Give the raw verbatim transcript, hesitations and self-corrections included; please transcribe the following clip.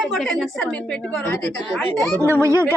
బొట్టు ఎందుకు సార్ మీరు పెట్టుకోరు? అంటే నువ్వు.